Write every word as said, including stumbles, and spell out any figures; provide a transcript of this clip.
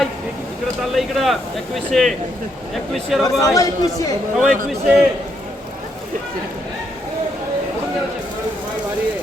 इकडं चाललं, इकडं एकवीसशे, एकवीसशे रुपये, सव्वा एकवीसशे.